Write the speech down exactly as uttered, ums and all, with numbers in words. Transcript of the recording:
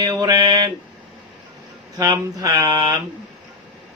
ลแลนด์ คำถาม